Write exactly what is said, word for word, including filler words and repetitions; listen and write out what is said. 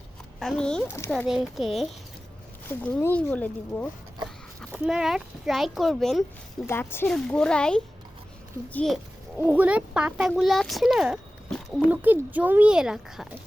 আমি আপনাদেরকে একটা জিনিস বলে দিব, আপনারা ট্রাই করবেন গাছের গোড়ায় যে ওগুলোর পাতাগুলো আছে না, ওগুলোকে জমিয়ে রাখার।